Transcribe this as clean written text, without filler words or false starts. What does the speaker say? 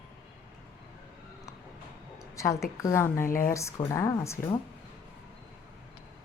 చాలా థిక్గా ఉన్నాయి లేయర్స్ కూడా అసలు.